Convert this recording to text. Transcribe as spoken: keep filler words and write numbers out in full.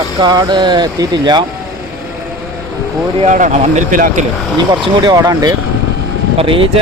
കക്കാട് എത്തിയിട്ടില്ല, കൂരിയാടാണ് മണ്ണിൽ പിലാക്കൽ. ഇനി കുറച്ചും കൂടി ഓടാണ്ട്. അപ്പോൾ റീജ.